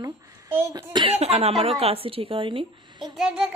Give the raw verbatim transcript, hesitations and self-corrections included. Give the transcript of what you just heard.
আর আমারও কাশি ঠিক হয়নি। এটা।